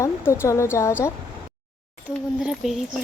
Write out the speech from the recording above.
তো চলো যাওয়া যাক। তো বন্ধুরা বেরিয়ে।